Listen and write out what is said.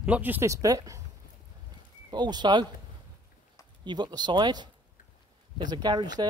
Not just this bit, but also you've got the side. There's a garage there.